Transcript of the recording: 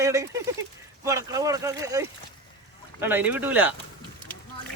പടക്കണ പടക്കണ. വേണ്ട, ഇനി വിടൂല.